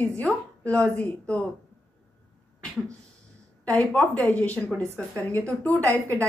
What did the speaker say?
Physiology. तो type of digestion को discuss करेंगे। तो टू टाइप के।